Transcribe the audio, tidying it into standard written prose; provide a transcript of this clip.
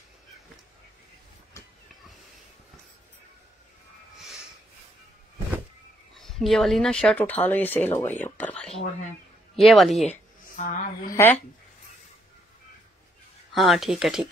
ये वाली ना शर्ट उठा लो, ये सेल हो गई है ऊपर वाली। और है ये वाली ये हाँ वो है। हाँ ठीक है, ठीक।